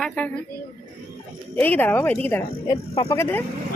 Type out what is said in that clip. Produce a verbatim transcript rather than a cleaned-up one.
খা খা খা। এদিকে দাঁড়া বাবা, এদিকে দাঁড়া। এ পাপাকে দে।